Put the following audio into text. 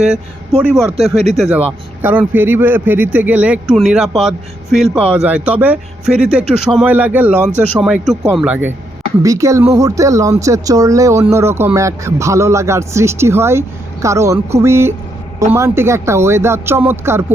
পরিবর্তে ফেরিতে যাওয়া, কারণ ফেরিতে গেলে একটু নিরাপদ ফিল পাওয়া যায়। তবে ফেরিতে একটু সময় লাগে, লঞ্চের সময় একটু কম লাগে। বিকেল মুহূর্তে লঞ্চে চড়লে অন্যরকম এক ভালো লাগার সৃষ্টি হয়, কারণ খুবই রোমান্টিক একটা ওয়েদার, চমৎকার।